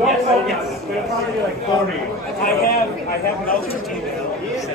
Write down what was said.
Yes. It'll probably be like 40. I have Melcher's email.